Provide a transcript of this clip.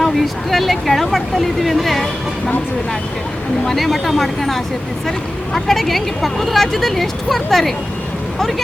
ನಾವು ಇಷ್ಟರಲ್ಲೇ ಕೆಳಮಟ್ಟದಲ್ಲಿ ಇದ್ದೀವಿ ಅಂದರೆ ನಮ್ಗೆ ನಾಚಿಕೆ. ಒಂದು ಮನೆ ಮಠ ಮಾಡ್ಕೊಳ್ಳೋ ಆಸೆ ಇರ್ತೈತೆ ಸರಿ. ಆ ಕಡೆಗೆ ಹೆಂಗೆ ಪಕ್ಕದ ರಾಜ್ಯದಲ್ಲಿ ಎಷ್ಟು ಕೊಡ್ತಾರೆ ಅವ್ರಿಗೆ?